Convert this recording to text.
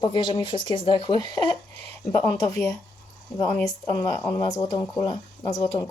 Powie, że mi wszystkie zdechły, bo on to wie, bo on ma złotą kulę, ma złotą.